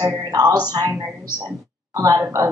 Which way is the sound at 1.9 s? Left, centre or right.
Right.